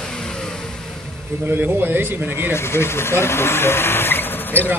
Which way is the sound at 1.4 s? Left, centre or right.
Right.